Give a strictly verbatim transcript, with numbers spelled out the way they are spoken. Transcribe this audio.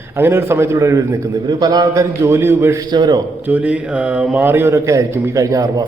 അങ്ങനെ ഒരു സമയത്തിലൂടെ ഇവർ നിൽക്കുന്നത്. ഇവർ പല ആൾക്കാരും ജോലി ഉപേക്ഷിച്ചവരോ ജോലി ആ, മാറിയവരൊക്കെ ആയിരിക്കും ഈ കഴിഞ്ഞ ആറ് മാസം.